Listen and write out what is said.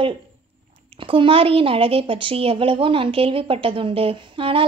குமாரியின் அழகை பற்றி எவ்வளவோ நான் கேள்விப்பட்டதுண்டு. ஆனால்